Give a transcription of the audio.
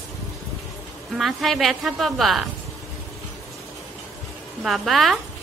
মাথায় ব্যথা পাবা বাবা।